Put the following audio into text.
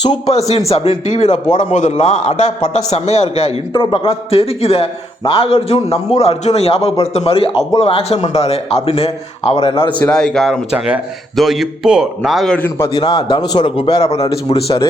Super scenes அப்படின்னு டிவியில் போடும் போதெல்லாம் அட பட்டா செம்மையாக இருக்க, இன்ட்ரோ பார்க்கலாம் தெரிக்குதே, நாகார்ஜுன் நம்மூர் அர்ஜுனை ஞாபகப்படுத்த மாதிரி அவ்வளோ ஆக்ஷன் பண்ணுறாரு அப்படின்னு அவரை எல்லாரும் சிலாயிக்க ஆரம்பித்தாங்க. இதோ இப்போ நாகார்ஜுன் பார்த்தீங்கன்னா தனுஷோட குபேரா படம் நடிச்சு முடிச்சாரு.